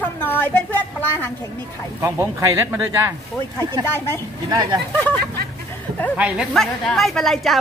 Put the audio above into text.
ชมหน่อยเพื่อนๆปลาหางแข็งมีไข่ ของผมไข่เล็ดมาด้วยจ้า โอ้ยไข่กินได้ไหม กินได้จ้าไข่เล็ดมาด้วยจ้า ไม่เป็นไรจ้า